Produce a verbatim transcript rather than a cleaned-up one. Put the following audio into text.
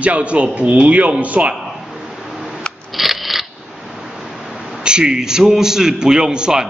叫做不用算，取出是不用算。